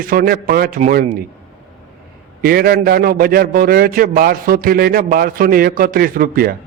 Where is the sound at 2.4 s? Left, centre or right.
Right.